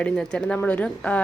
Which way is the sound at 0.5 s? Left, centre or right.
Left.